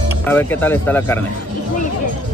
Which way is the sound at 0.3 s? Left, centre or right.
Centre.